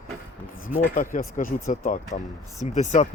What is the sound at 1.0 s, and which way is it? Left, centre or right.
Speech, left.